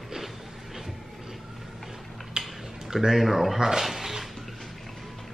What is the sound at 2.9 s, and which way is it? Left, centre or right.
Speech, centre.